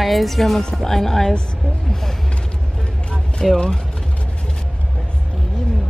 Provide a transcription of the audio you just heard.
Eis, wir haben uns jetzt ein Eis. Jo.